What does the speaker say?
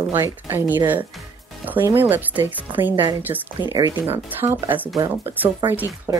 Like, I need to clean my lipsticks, clean that, and just clean everything on top as well. But so far I declutter.